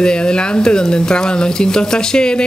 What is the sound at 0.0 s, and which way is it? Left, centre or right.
Speech, centre.